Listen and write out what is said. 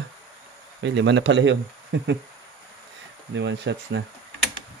Ay, lima na pala yun. 5 shots na.